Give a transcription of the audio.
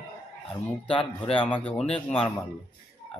আর মুক্তার ধরে আমাকে অনেক মার মারলো।